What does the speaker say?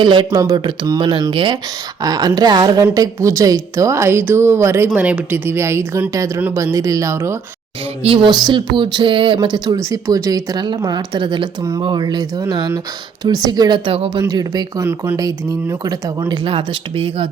Late ಮಾಡಿಬಿಟ್ರು ತುಂಬ ನನಗೆ. ಅಂದರೆ 6 ಗಂಟೆಗೆ ಪೂಜೆ ಇತ್ತು, 5:30ಗೆ ಮನೆ ಬಿಟ್ಟಿದ್ದೀವಿ. 5 ಗಂಟೆ ಆದ್ರೂ ಬಂದಿರಲಿಲ್ಲ ಅವರು. ಈ ಹೊಸಲು ಪೂಜೆ ಮತ್ತು ತುಳಸಿ ಪೂಜೆ ಈ ಥರ ಎಲ್ಲ ಮಾಡ್ತಾರದೆಲ್ಲ ತುಂಬ ಒಳ್ಳೆಯದು. ನಾನು ತುಳಸಿ ಗಿಡ ತೊಗೊಬಂದು ಇಡಬೇಕು ಅಂದ್ಕೊಂಡೇ ಇದ್ದೀನಿ, ಇನ್ನೂ ಕೂಡ ತೊಗೊಂಡಿಲ್ಲ. ಆದಷ್ಟು ಬೇಗ.